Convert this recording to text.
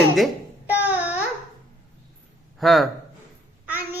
ते ट. हा. आणि.